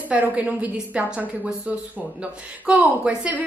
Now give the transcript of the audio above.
Spero che non vi dispiaccia anche questo sfondo. Comunque, se vi